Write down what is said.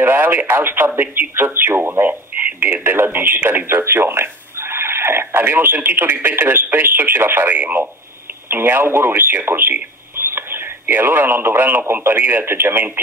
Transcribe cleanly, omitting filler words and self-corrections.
Alfabetizzazione della digitalizzazione. Abbiamo sentito ripetere spesso "ce la faremo", mi auguro che sia così. E allora non dovranno comparire atteggiamenti